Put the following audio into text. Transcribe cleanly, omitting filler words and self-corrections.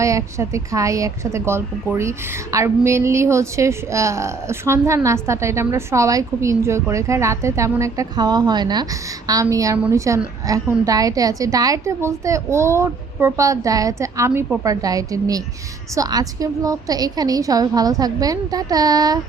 একসাথে খাই, একসাথে গল্প করি। আর মেনলি হচ্ছে সন্ধ্যার নাস্তাটা, এটা আমরা সবাই খুব এনজয় করে খাই। রাতে তেমন একটা খাওয়া হয় না। আমি আর মনীষা এখন ডায়েটে আছে। ডায়েটে বলতে ও প্রপার ডায়েটে, আমি প্রপার ডায়েটে নেই। সো আজকের ব্লগটা এখানেই। সবাই ভালো থাকবেন, টাটা।